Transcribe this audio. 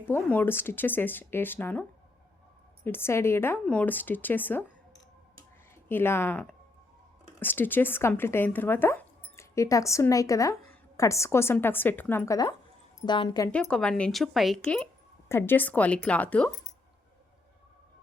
3 stitches వేసినాను. ఇటు side కూడా 3 స్టిచ్చెస్. ఇలా స్టిచ్చెస్ కంప్లీట్ అయిన తర్వాత ఈ టక్స్ ఉన్నాయి కదా, కట్స్ కోసం టక్స్ పెట్టుకున్నాం కదా, దానికంటే ఒక 1 ఇంచు పైకి కట్ చేసుకోవాలి క్లాత్.